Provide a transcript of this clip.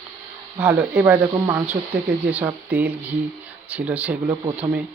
ভালো। এবার দেখো মাংসর থেকে যেসব তেল ঘি ছিল সেগুলো প্রথমে।